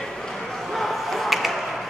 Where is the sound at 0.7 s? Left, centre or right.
Centre.